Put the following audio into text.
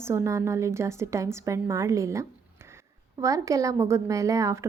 So ನಾನು ಅಲ್ಲಿ ಜಾಸ್ತಿ ಟೈಮ್ ಸ್ಪೆಂಡ್ ಮಾಡಲಿಲ್ಲ. ವರ್ಕ್ ಎಲ್ಲ ಮುಗಿದ್ಮೇಲೆ ಆಫ್ಟರ್.